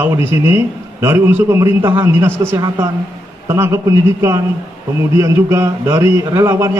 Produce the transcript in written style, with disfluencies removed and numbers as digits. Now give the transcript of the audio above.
Tahu di sini dari unsur pemerintahan, dinas kesehatan, tenaga pendidikan, kemudian juga dari relawan.